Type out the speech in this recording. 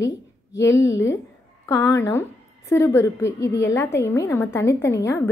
எள்ளு, காணம், சிறுபருப்பு இது எல்லாத்தையுமே நம்ம தனித்தனியாக.